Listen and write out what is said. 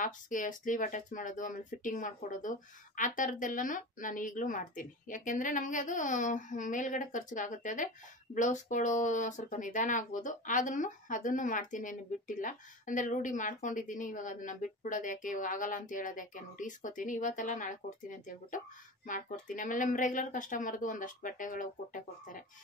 ಟಾಪ್ಸ್ಗೆ sleeve attach ಮಾಡೋದು, ಆಮೇಲೆ fitting ಮಾಡಿಕೊಡೋದು, ಆ ಥರದ್ದೆಲ್ಲನೂ ನಾನು ಈಗಲೂ ಮಾಡ್ತೀನಿ. ಯಾಕೆಂದರೆ ನಮಗೆ ಅದು ಮೇಲ್ಗಡೆ ಖರ್ಚಿಗಾಗುತ್ತೆ. ಅದೇ ಬ್ಲೌಸ್ಗಳು ಸ್ವಲ್ಪ ನಿಧಾನ ಆಗ್ಬೋದು, ಆದ್ರೂ ಅದನ್ನು ಮಾಡ್ತೀನಿ, ಏನು ಬಿಟ್ಟಿಲ್ಲ. ಅಂದರೆ ರೂಢಿ ಮಾಡ್ಕೊಂಡಿದ್ದೀನಿ, ಇವಾಗ ಅದನ್ನು ಬಿಟ್ಬಿಡೋದು ಯಾಕೆ, ಇವಾಗ ಆಗಲ್ಲ ಅಂತ ಹೇಳೋದು ಯಾಕೆ ಅಂದ್ಬಿಟ್ಟು ಈಸ್ಕೊತೀನಿ. ಇವತ್ತೆಲ್ಲ ನಾಳೆ ಕೊಡ್ತೀನಿ ಅಂತ ಹೇಳ್ಬಿಟ್ಟು ಮಾಡ್ಕೊಡ್ತೀನಿ. ಆಮೇಲೆ ನಮ್ಮ ರೆಗ್ಯುಲರ್ ಕಸ್ಟಮರ್ದು ಒಂದಷ್ಟು ಬಟ್ಟೆಗಳು ಕೊಟ್ಟೆ ಕೊಡ್ತಾರೆ.